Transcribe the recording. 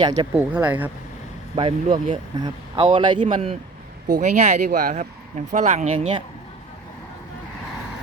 อยากจะปลูกเท่าไหร่ครับ ใบมันร่วงเยอะนะครับ เอาอะไรที่มันปลูกง่ายๆดีกว่าครับ อย่างฝรั่งอย่างเงี้ย